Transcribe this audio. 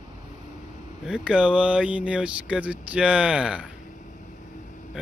かわいいね、よしかずちゃん。